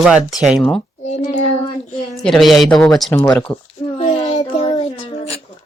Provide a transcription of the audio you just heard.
అధ్యాయము 25వ వచనం వరకు.